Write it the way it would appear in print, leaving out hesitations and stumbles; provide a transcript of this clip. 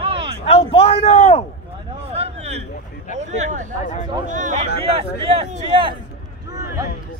Albino! BS, BS, BS.